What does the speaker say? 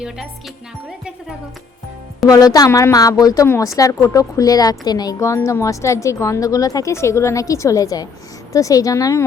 ভিডিওটা স্কিপ না করে দেখতে থাকো। বলো তো, আমার মা বলতো মশলার কোটো খুলে রাখতে নেই, গন্ধ, মশলার যে গন্ধগুলো থাকে সেগুলো নাকি চলে যায়। তো সেই জন্য আমি।